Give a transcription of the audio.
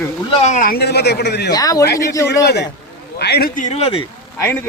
உள்ள வாங்க, அங்க பார்த்தா எப்படி தெரியும்? ஏன் ஒளிஞ்சு நிக்க உள்ள? 520, 520.